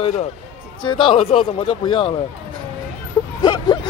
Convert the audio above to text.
的，接到了之后怎么就不要了？